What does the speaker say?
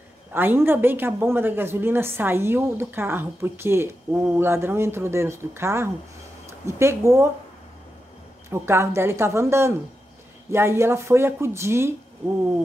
Ainda bem que a bomba da gasolina saiu do carro, porque o ladrão entrou dentro do carro e pegou o carro dela e estava andando. E aí ela foi acudir o